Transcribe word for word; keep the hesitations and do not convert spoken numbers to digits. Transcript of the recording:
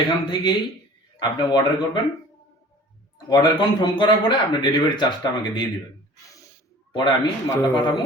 এখান থেকেই আপনি অর্ডার করবেন। অর্ডার কনফার্ম করার পরে আপনি ডেলিভারি চার্জটা আমাকে দিয়ে দিবেন, পরে আমি মালটা পাঠাবো।